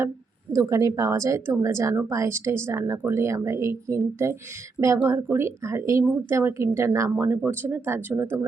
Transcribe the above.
দোকানে পাওয়া যায়। তোমরা জানো পায়েস টায়েস রান্না করলেই আমরা এই ক্রিমটাই ব্যবহার করি। আর এই মুহূর্তে আমার ক্রিমটার নাম মনে পড়ছে না, তার জন্য তোমরা।